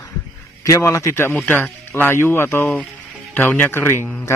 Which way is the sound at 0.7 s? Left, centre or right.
Left.